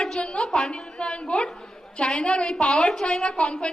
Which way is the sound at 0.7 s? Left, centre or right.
Left.